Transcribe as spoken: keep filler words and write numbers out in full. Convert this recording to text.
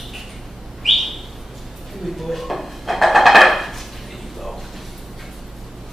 Hey, big boy. There you go.